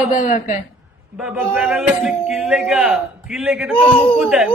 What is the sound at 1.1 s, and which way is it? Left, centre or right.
Speech, centre.